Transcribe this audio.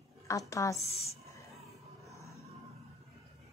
Atas.